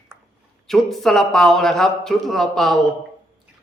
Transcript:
ชุดซาลาเปานะครับ ชุดซาลาเปา